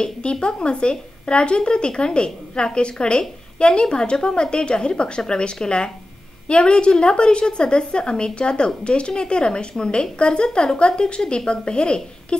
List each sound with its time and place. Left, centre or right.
0.0 s speech: left